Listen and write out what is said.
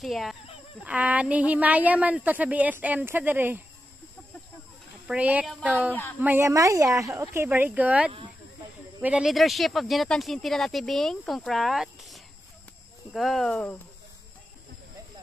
Siya. Nihimaya man to sa BSM sa dire. Proyekto Maya Maya. Okay, very good. With the leadership of Jonathan Sintina Atibing, congrats. Go.